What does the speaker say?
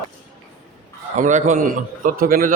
আমরা এখন তথ্য কেন্দ্রে।